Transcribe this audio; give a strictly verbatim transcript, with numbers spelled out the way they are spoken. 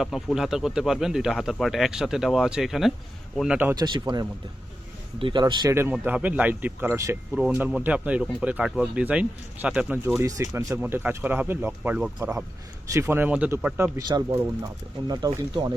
আপনার ফুল হাতা করতে পারবেন, দুইটা হাতার পার্ট একসাথে দেওয়া আছে এখানে। ওড়নাটা হচ্ছে শিফনের মধ্যে, দুই কালার শেডের মধ্যে হবে, light deep colour shade. পুরো ওড়নার মধ্যে আপনার এরকম করে কাটওয়ার্ক ডিজাইন, সাথে আপনার জড়ি সিকোয়েন্সের মধ্যে কাজ করা হবে, lock pearl work করা হবে। শিফনের মধ্যে দুপাট্টা, বিশাল বড় ওড়না হবে। ওড়নাটাও কিন্তু অনেক।